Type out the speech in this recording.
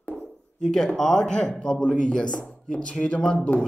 ये क्या 8 है, तो आप बोलेंगे यस। ये 6 जमा 2।